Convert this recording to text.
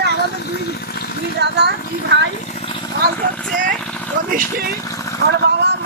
আমাদের দুই দুই দাদা দুই ভাই মাছ ধরছে, ওদিকে ওর বাবা।